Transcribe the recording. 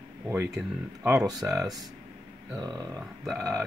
Or you can auto size the